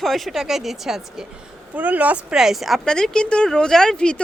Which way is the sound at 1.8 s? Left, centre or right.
Right.